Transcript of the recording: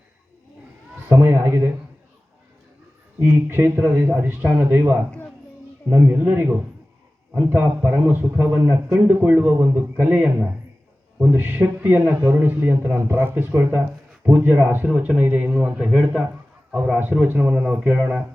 ಸಮಯ ಆಗಿದೆ. ಈ ಕ್ಷೇತ್ರದ ಅಧಿಷ್ಠಾನ ದೈವ ನಮ್ಮೆಲ್ಲರಿಗೂ ಅಂಥ ಪರಮ ಸುಖವನ್ನು ಕಂಡುಕೊಳ್ಳುವ ಒಂದು ಕಲೆಯನ್ನು, ಒಂದು ಶಕ್ತಿಯನ್ನು ಕರುಣಿಸಲಿ ಅಂತ ನಾನು ಪ್ರಾರ್ಥಿಸ್ಕೊಳ್ತಾ, ಪೂಜ್ಯರ ಆಶೀರ್ವಚನ ಇದೆ ಇನ್ನು ಅಂತ ಹೇಳ್ತಾ ಅವರ ಆಶೀರ್ವಚನವನ್ನು ನಾವು ಕೇಳೋಣ.